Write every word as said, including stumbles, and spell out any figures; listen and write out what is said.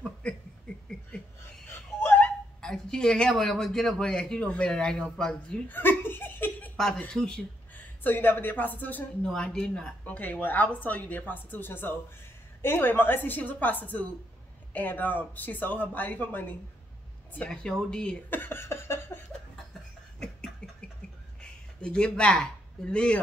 What? She ain't have one, I'm gonna get up for that. You know better than I know prostitution. Prostitution. So you never did prostitution? No, I did not. Okay, well, I was told you did prostitution. So anyway, my auntie, she was a prostitute, and um, she sold her body for money. Yeah, I sure did. To get by, to live.